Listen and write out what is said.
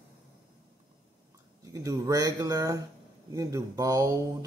You can do regular, you can do bold.